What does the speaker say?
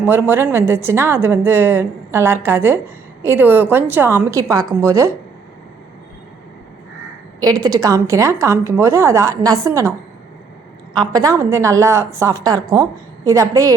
மொறு மொறுன்னு வந்துச்சுன்னா அது வந்து நல்லா இருக்காது. இது கொஞ்சம் அமுக்கி பார்க்கும்போது எடுத்துகிட்டு காமிக்கிறேன். காமிக்கும்போது அதை நசுங்கணும். அப்போ தான் வந்து நல்லா சாஃப்டாக இருக்கும். இது அப்படியே.